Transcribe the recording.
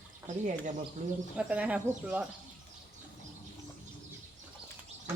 เขาเรียกจะแบบเรื่อง ไม่เป็นไรค่ะพูดรอด